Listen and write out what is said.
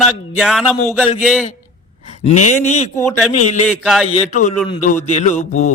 జ్ఞానము గల్గే నేనీ కూటమి లేక ఎటులుండు తెలుపు.